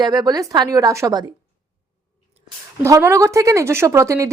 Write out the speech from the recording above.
দেবে বলে স্থানীয়রা আশাবাদী। ধর্মনগর থেকে নিজস্ব প্রতিনিধি।